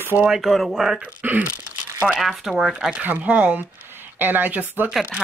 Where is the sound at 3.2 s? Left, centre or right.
Right.